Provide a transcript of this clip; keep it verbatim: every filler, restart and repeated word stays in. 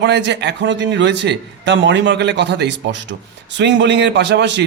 যে এখনও তিনি রয়েছে তা মর্নি মর্কেলের কথাতেই স্পষ্ট। সুইং বোলিংয়ের পাশাপাশি।